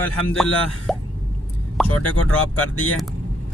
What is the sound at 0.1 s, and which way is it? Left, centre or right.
Speech, centre.